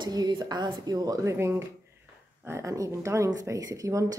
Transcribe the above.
To use as your living and even dining space if you want.